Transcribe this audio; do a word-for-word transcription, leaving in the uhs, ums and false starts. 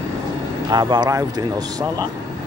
I've arrived in Osala.